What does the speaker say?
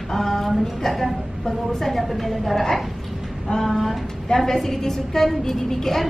Meningkatkan pengurusan dan penyelenggaraan dan fasiliti sukan di DBKL.